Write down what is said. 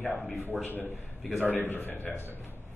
Happen to be fortunate because our neighbors are fantastic.